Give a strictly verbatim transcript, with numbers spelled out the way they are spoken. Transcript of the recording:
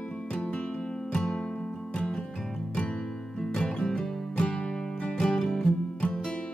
(no speech)